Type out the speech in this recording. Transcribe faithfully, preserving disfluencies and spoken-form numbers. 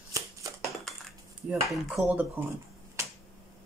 You have been called upon.